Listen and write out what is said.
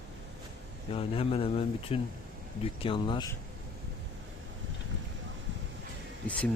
Yani hemen hemen bütün dükkanlar isim.